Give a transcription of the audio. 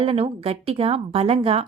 పళ్లను గట్టిగా బలంగా.